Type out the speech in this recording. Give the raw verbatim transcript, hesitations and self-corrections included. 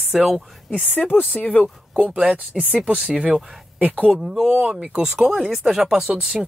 São e, se possível, completos e, se possível, econômicos. Como a lista já passou dos